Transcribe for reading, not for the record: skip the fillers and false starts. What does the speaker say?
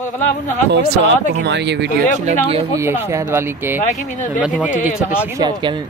Hope so आपको हमारी ये वीडियो अच्छी लगी होगी। ये शहद वाली के मधुमक्खी के छत्ते से शहद के।